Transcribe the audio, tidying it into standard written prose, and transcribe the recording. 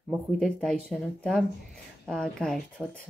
მოხვიდეთ, დაისვენოთ და გაერთოთ.